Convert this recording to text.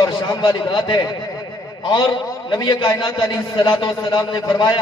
और शान वाली बात है। और नबी कायनात अलैहिस्सलाम ने फरमाया।